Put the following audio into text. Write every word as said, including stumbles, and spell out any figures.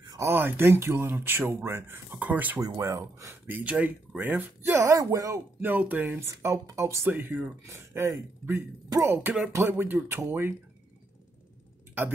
All right, thank you, little children. Of course we will. B J, Riff? Yeah, I will. No thanks. I'll, I'll stay here. Hey, B, bro, can I play with your toy?